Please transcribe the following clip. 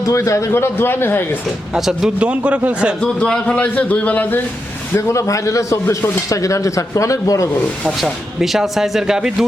দুই দাঁতে গোটা দোয়ানি হয়ে গেছে। আচ্ছা, দুধ দহন করে ফেলছেন? হ্যাঁ, দুধ দোয়া ফেলাইছে দুই বেলা দিয়ে, যে কোনো ভাই নিলে 24-25টা গ্যারান্টি থাকবে। অনেক বড় গরু। আচ্ছা, বিশাল সাইজের গাভী।